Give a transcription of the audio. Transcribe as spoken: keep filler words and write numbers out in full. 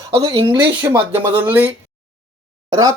ಅದು ಇಂಗ್ಲಿಷ್ ಮಾಧ್ಯಮದಲ್ಲಿ. ರಾತ್ರಿ.